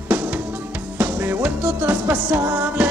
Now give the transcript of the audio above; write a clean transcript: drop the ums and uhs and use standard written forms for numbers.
Me he vuelto traspasable.